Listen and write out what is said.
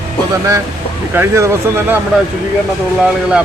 ഇപ്പോൾ തന്നെ ഈ കഴിഞ്ഞ ദിവസം തന്നെ നമ്മുടെ ശുചീകരണ തൊഴിലാളികളെ.